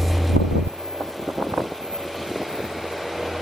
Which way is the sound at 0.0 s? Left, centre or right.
Centre.